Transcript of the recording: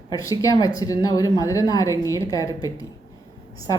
ഭക്ഷിക്കാൻ വച്ചിരുന്ന ഒരു മധുരനാരങ്ങയിൽ കയറിപ്പറ്റി.